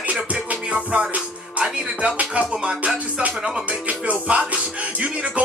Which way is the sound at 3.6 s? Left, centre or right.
Right.